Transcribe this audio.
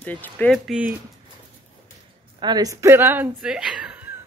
Deci Pepi are speranțe.